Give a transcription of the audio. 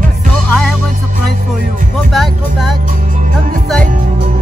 So I have one surprise for you. Go back, go back. Come this side.